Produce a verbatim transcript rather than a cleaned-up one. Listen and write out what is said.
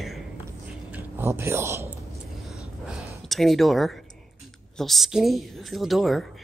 Uphill. Tiny door. Little skinny little door.